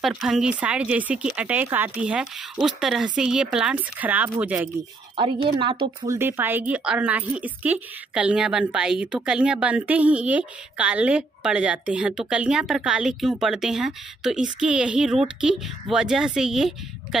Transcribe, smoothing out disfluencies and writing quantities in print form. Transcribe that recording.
पर फंगीसाइड जैसे कि अटैक आती है उस तरह से ये प्लांट्स ख़राब हो जाएगी और ये ना तो फूल दे पाएगी और ना ही इसकी कलियां बन पाएगी। तो कलियां बनते ही ये काले पड़ जाते हैं। तो कलियां पर काले क्यों पड़ते हैं? तो इसके यही रूट की वजह से ये।